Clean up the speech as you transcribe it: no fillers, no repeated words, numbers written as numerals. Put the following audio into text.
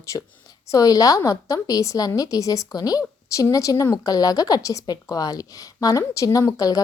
So ఇలా మొత్తం పీసులన్నీ తీసేసుకొని చిన్న చిన్న ముక్కల్లాగా కట్ చేసి పెట్టుకోవాలి. మనం చిన్న ముక్కలుగా.